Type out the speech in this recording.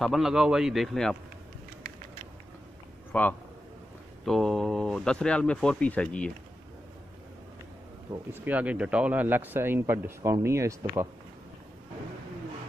साबुन लगा हुआ है जी, देख लें आप। फा तो 10 रियाल में 4 पीस है जी ये। तो इसके आगे डेटॉल है, लक्स है, इन पर डिस्काउंट नहीं है इस दफ़ा।